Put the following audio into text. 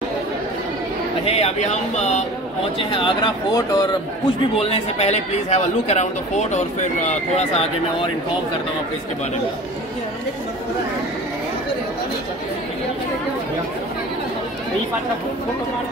हे, अभी हम पहुंचे हैं आगरा फोर्ट और कुछ भी बोलने से पहले please have a look around the fort और फिर थोड़ा सा आगे मैं और इन्फॉर्म करता हूँ आपको इसके बारे में।